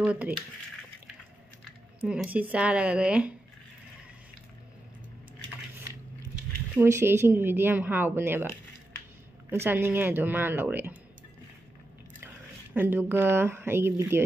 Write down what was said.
ꯇꯣꯠꯇ꯭ꯔꯤ꯫ ꯑꯁꯤ ꯆꯥꯔꯒ ꯃꯣꯏ ꯁꯤ ꯁꯤꯡꯖꯨꯁꯤꯗꯤ ꯌꯥꯝ ꯍꯥꯎꯕꯅꯦꯕ꯫ ꯆꯥꯅꯤꯡꯉꯦ ꯑꯗꯣ ꯃꯥ ꯂꯧꯔꯛꯑꯦ꯫ ꯑꯗꯨꯒ ꯑꯩꯒꯤ ꯚꯤꯗꯤꯑꯣ꯫